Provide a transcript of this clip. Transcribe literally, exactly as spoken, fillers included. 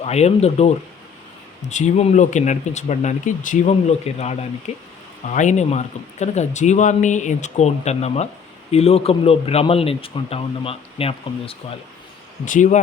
I am the door. జీవంలోకి నడిపించబడడానికి, జీవంలోకి రావడానికి ఆయనే మార్గం. కనుక జీవాన్ని ఎంచుకుంటున్నామా, ఈ లోకంలో భ్రమల్ని ఎంచుకుంటా ఉన్నామా, జ్ఞాపకం చేసుకోవాలి. జీవా.